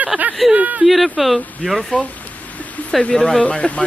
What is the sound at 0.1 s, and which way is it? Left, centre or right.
Speech, centre.